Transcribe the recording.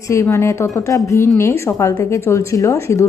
মানে ততটা ভিড় নেই, সকাল থেকে চলছিল সিঁদুর।